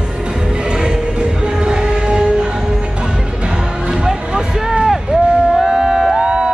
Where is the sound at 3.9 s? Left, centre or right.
Centre.